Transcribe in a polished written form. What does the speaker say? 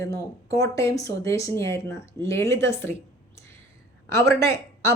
കോട്ടയം സ്വദേശിനിയായിരുന്ന ലളിതശ്രീ. അവരുടെ